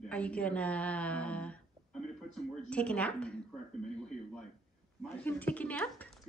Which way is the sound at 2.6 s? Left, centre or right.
Centre.